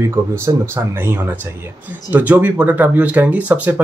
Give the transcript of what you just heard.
को भी उससे नुकसान नहीं होना चाहिए। तो जो भी प्रोडक्ट आप यूज करेंगी, सबसे पहले।